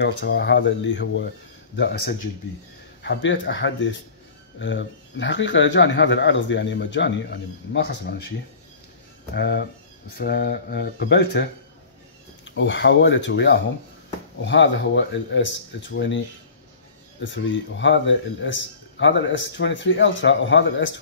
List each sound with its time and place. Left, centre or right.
0.0 s a man's voice: left
9.3 s speech: left
12.4 s a man's voice: left
17.2 s a man's voice: left